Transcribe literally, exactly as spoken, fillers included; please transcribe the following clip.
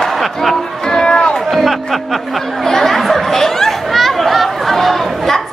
Yeah, that's okay. That's